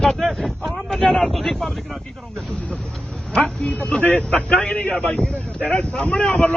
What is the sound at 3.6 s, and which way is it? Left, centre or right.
Speech, left.